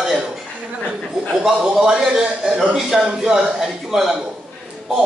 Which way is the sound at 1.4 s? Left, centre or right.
Centre.